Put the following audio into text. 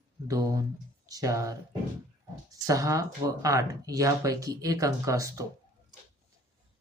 2, 4, 6 व 8 यापैकी एक अंक असतो.